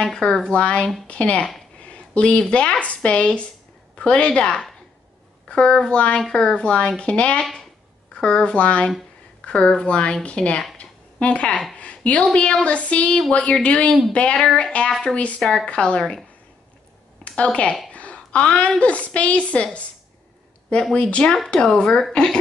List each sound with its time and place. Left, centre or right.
0.0 s a woman's voice: centre
10.8 s a sound: left
11.7 s speech: left
14.9 s a woman's voice: centre
15.1 s a woman's voice: centre
17.2 s a woman's voice: centre
20.9 s a woman's voice: centre